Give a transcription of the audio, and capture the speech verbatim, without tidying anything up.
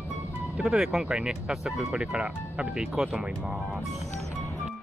ということで今回ね、早速これから食べていこうと思います。